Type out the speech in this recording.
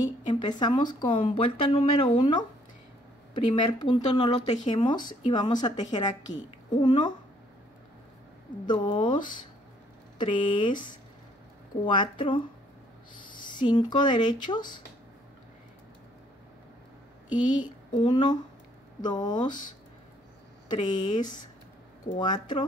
Empezamos con vuelta número 1. Primer punto no lo tejemos y vamos a tejer aquí. 1, 2, 3, 4, 5 derechos y 1, 2, 3, 4.